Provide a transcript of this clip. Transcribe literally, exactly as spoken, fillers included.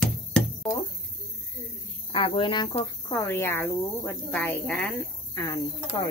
I go in and cook curry aloo with baigan and curry.